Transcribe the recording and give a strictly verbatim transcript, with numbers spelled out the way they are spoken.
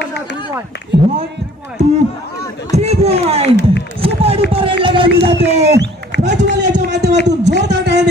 One two three point super duper raid लगावली जाते प्रज्वल याच्या माध्यमातून. जोरदार टाळ्या.